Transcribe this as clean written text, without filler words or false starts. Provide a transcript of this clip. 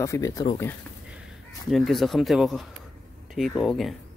काफ़ी बेहतर हो गए हैं, जो इनके ज़ख़म थे वो ठीक हो गए हैं।